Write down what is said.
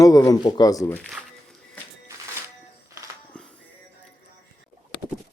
Нове вам показувати.